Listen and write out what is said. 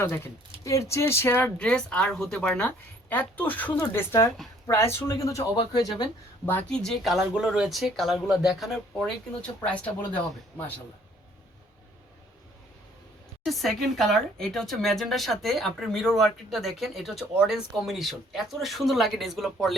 দেখেন, এর চেয়ে সেরা ড্রেস আর হতে পারে না। এত সুন্দর ড্রেসটার প্রাইস শুনলে কিন্তু হচ্ছে অবাক হয়ে যাবেন। বাকি যে কালারগুলো রয়েছে, কালারগুলো দেখানোর পরে কিন্তু হচ্ছে প্রাইসটা বলে দেওয়া হবে। মাশাআল্লাহ। সেকেন্ড কালার, এটা হচ্ছে ম্যাজেন্ডার সাথে আপনার মিরর ওয়ার্কটা দেখেন, এটা হচ্ছে অরেঞ্জ কম্বিনেশন। এতটা সুন্দর লাগে ড্রেসগুলো পরলে।